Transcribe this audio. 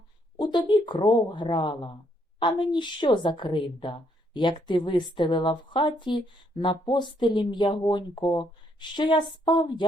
у тобі кров грала. А мені що за кривда, як ти вистелила в хаті на постелі м'ягонько, що я спав,